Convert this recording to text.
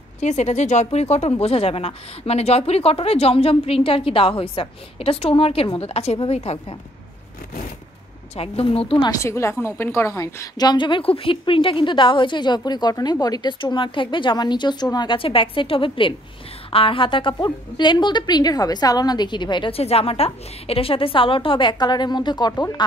ঠিক আছে, এটা যে জয়পুরি কটন বোঝা যাবে না, মানে জয়পুরি কটনে জমজম প্রিন্ট আর কি দেওয়া হয়েছে। এটা স্টোন ওয়ার্কের মধ্যে। আচ্ছা, এভাবেই থাকবে। আচ্ছা, একদম নতুন আসছে, এগুলো এখন ওপেন করা হয়নি। জমজমের খুব হিট প্রিন্টটা কিন্তু দেওয়া হয়েছে এই জয়পুরি কটনে। বডিতে স্টোন ওয়ার্ক থাকবে, জামার নিচেও স্টোন ওয়ার্ক আছে, ব্যাক সাইড হবে প্লেন, আর হাতার কাপড় প্লেন বলতে প্রিন্টেড হবে। সালোয়ারটা দেখিয়ে দিই ভাই, এটা হচ্ছে জামাটা, এটার সাথে সালোয়ারটা হবে এক কালারের মধ্যে কটন।